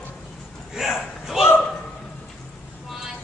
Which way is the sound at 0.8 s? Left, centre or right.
Centre.